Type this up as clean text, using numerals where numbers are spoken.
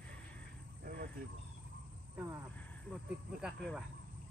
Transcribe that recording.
ไม่บ่ติด จังหวะบ่ติดบ่ตักเลยว่ะ